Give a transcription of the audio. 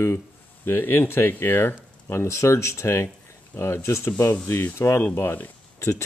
The intake air on the surge tank just above the throttle body. To